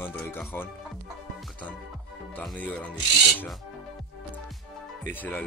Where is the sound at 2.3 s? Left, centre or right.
Centre.